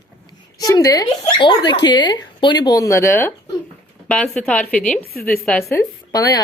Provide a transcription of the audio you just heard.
Şimdi oradaki bonibonları ben size tarif edeyim. Siz de isterseniz bana yardım.